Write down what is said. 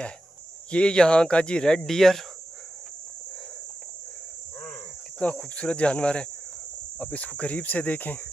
ये यहाँ का जी रेड डियर, कितना खूबसूरत जानवर है। आप इसको करीब से देखें।